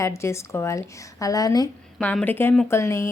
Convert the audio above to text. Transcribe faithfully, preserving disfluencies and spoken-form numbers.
Add చేసుకోవాలి. అలానే మామిడికాయ ముక్కల్ని.